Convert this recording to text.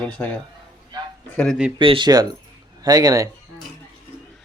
सांगा, खरेदी स्पेशल आहे का नाही?